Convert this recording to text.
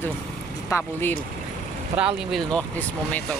De Tabuleiro para Limoeiro do Norte nesse momento.